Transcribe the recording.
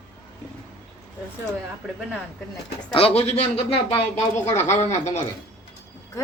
તો શું હવે આપણે બનાવવાનું કરી નાખીએ. હાલો ખુશીબેન, કેટલા પાવ પકોડા ખાવાના તમારે?